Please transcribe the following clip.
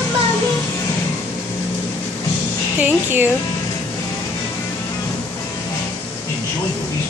Mommy. Thank you. Enjoy movies.